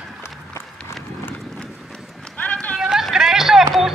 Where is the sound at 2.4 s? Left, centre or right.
Left.